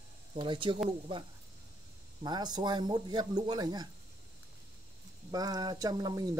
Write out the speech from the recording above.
Giỏ này chưa có lụ các bạn. Mã số 21 ghép lũa này nhá. 350.000.